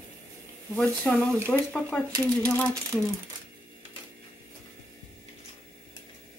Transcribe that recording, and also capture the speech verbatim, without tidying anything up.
Vou adicionar os dois pacotinhos de gelatina.